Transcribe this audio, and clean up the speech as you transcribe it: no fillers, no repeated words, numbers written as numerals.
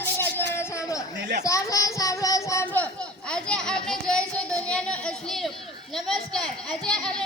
બાજુવાળા સાંભળો, સાંભળો, સાંભળો, સાંભળો. આજે આપણે જોઈશું દુનિયાનું અસલી રૂપ. નમસ્કાર, આજે આપણે.